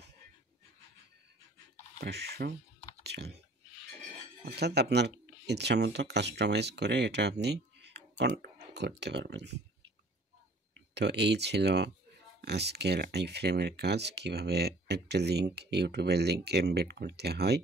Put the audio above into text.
504, অর্থাৎ আপনার ইচ্ছা মতো কাস্টমাইজ করে এটা আপনি করতে পারবেন। তো এই ছিল আজকের আইফ্রেমের কাজ, কিভাবে একটা লিঙ্ক, ইউটিউবের লিঙ্ক এমবেড করতে হয়।